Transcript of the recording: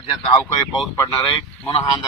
राज्यात अवकाळी पाऊस पडणार आहे, म्हणून हा अंदाज.